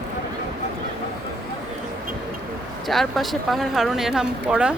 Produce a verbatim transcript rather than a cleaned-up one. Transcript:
চারপাশে পাহাড়, হারুন এরহাম পড়া।